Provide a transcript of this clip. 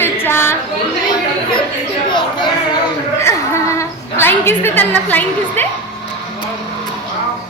शुभेच्छा. Flying kiss दे त्यांना, flying kiss दे.